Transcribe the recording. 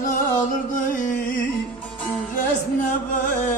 Alırdı resmine.